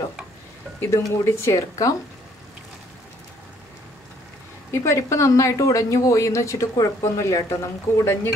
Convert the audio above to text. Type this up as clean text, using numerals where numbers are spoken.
ഇതും കൂടി ചേർക്കാം. ഈ പരിപ്പ് നന്നായിട്ട് ഉടഞ്ഞു പോയി എന്ന് വെച്ചിട്ട് കുഴപ്പമൊന്നുമില്ല കേട്ടോ. നമുക്ക് ഉടഞ്ഞു